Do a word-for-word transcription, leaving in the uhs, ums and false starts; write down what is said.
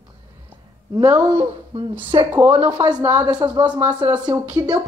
Não secou, não faz nada. Essas duas máscaras, assim, o que deu